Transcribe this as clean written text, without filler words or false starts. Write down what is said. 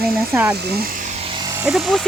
Ng saging. Ito po si